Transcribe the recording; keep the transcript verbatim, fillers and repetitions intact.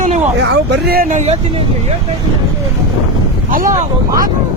ನೀವು. ಅವು ಬರ್ರಿ, ನಾವು ಹೇಳ್ತೀನಿ, ಹೇಳ್ತಾ ಇದ್ದೀನಿ. ಅಲ್ಲ, ಮಾತು.